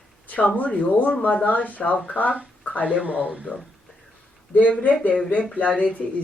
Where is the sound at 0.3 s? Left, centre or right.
Left.